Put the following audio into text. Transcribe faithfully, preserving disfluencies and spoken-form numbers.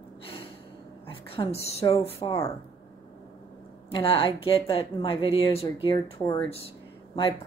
I've come so far. And I, I get that my videos are geared towards my